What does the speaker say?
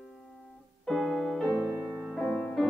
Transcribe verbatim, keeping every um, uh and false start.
(no speech)